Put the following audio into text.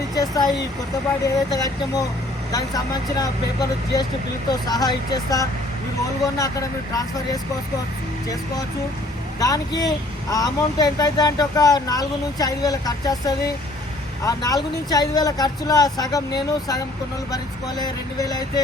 ఇచ్చేస్తా. ఈ కొత్త బాడీ ఏదైతే కట్టామో దానికి సంబంధించిన పేపర్లు జిఎస్టీ బిల్లుతో సహా ఇచ్చేస్తా. మీరు ఓలుగొన్న అక్కడ మీరు ట్రాన్స్ఫర్ చేసుకోవచ్చు. దానికి ఆ అమౌంట్ ఎంత అవుతుంది అంటే ఒక 4 నుంచి 5 వేల ఖర్చు వస్తుంది. ఆ 4 నుంచి 5 వేల ఖర్చుల సగం నేను, సగం కొన్నోళ్ళు భరించుకోవాలి. 2,000 అయితే.